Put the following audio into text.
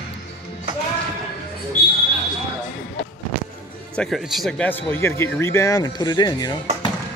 It's just like basketball. You got to get your rebound and put it in, you know.